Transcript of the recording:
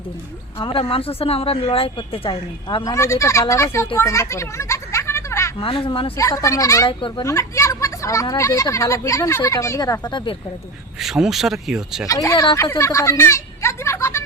দিন। আমরা মানুষের সঙ্গে আমরা লড়াই করতে চাইনি। আপনারা যেটা ভালো হবে সেইটাই তোমরা করে দিন। মানুষ মানুষের সাথে আমরা লড়াই করবো না। আপনারা যেটা ভালো বুঝবেন সেইটা আমাদেরকে রাস্তাটা বের করে দিন। সমস্যাটা কি হচ্ছে এখন? ওই যে রাস্তা চলতে পারিনি।